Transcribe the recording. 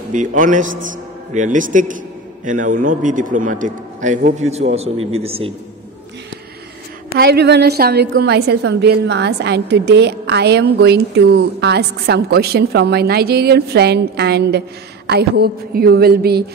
Be honest, realistic, and I will not be diplomatic. I hope you two also will be the same. Hi everyone, Assalamu alaikum. Myself Ambreen Almas, and today I am going to ask some question from my Nigerian friend, and I hope you will be